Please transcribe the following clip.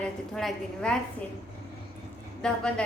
હજુ થોડાક દિન વાર છે, 10-15.